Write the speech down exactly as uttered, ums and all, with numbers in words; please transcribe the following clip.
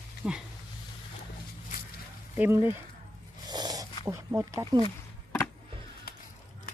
เนี่ย เต็มเลย โอ้ยหมดกัดมือ